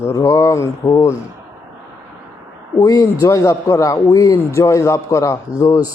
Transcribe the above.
রং, ভুল। উইন, জয়লাভ করা। উইন, জয়লাভ করা। লুজ।